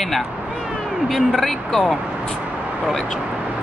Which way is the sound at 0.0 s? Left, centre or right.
Centre.